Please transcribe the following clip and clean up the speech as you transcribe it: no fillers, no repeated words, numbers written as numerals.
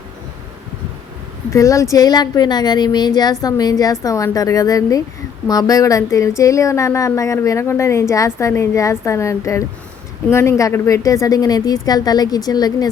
పిల్లలు చేయలేకపోయినా కానీ మేము చేస్తాం మేము చేస్తాం అంటారు కదండి. మా అబ్బాయి కూడా అంతే, నువ్వు చేయలేవు నాన్న అన్నా కానీ వినకుండా నేను చేస్తాను నేను చేస్తాను అంటాడు. ఇంకోండి ఇంక అక్కడ పెట్టేశాడు. ఇంక నేను తీసుకెళ్తాలే కిచెన్లోకి, నేను.